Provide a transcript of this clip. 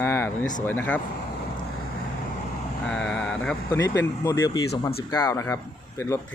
ตัวนี้สวยนะครับ นะครับ ตัวนี้เป็นโมเดลปี 2019 นะครับ เป็นรถ